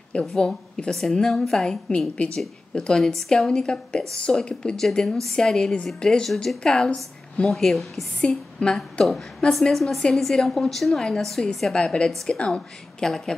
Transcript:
Eu vou e você não vai me impedir. E o Tony diz que a única pessoa que podia denunciar eles e prejudicá-los morreu, que se matou. Mas mesmo assim eles irão continuar na Suíça. A Bárbara diz que não, que ela quer